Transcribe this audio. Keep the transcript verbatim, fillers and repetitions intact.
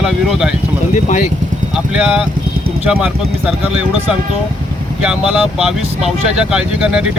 विरोध आहे. संदीप माईक. आपल्या तुमच्या मार्फत मी सरकारला एवढंच सांगतो की आम्हाला बावीस मावशाच्या काळजी करण्यासाठी.